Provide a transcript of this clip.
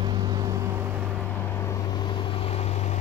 (no speech)